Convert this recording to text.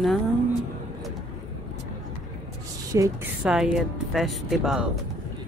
Ng Sheikh Zayed Festival.